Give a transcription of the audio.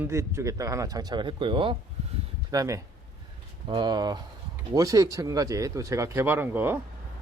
쪽에다가 하나 장착을 했고요. 그 다음에 워셔액 첨가제 또 제가 개발한 거.